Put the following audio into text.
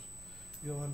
You'll